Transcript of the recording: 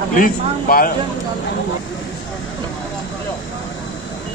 Please.